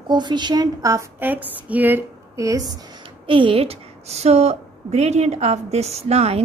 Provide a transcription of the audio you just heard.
Coefficient of x here is 8, so gradient of this line.